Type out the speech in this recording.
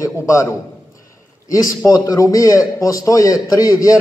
U baru. Ispod rumije postoje tri.